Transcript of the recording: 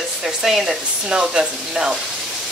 They're saying that the snow doesn't melt.